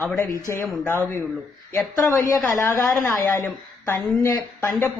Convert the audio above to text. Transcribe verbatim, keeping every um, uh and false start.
അവിടെ വിജയം ഉണ്ടാവുകയുള്ളൂ. എത്ര വലിയ കലാകാരനായാലും തന്നെ തന്റെ.